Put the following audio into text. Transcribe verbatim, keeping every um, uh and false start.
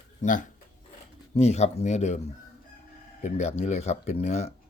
นะ นี่ครับเนื้อเดิม เป็นแบบนี้เลยครับ เป็นเนื้อ